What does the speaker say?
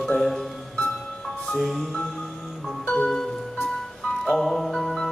เต็ม สี มันคือ